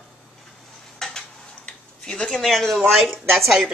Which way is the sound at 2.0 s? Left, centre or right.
Centre.